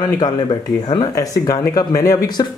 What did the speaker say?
निकालने बैठिए, है ना। ऐसे गाने का मैंने अभी सिर्फ